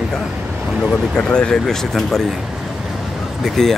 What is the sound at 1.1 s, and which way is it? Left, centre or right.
Speech, centre.